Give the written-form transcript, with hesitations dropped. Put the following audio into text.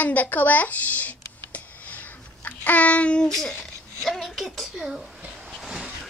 And licorice. And let me get to.